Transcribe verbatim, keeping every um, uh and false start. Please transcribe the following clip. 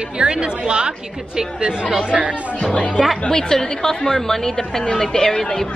If you're in this block, you could take this filter. That, wait, so does it cost more money depending like the area that you